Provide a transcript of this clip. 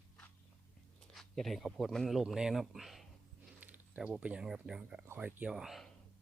จะให้ข้าวโพดมันล่มแน่นะครับ แต่บ่เป็นหยังครับเดี๋ยวก็คอยเกี่ยวเอา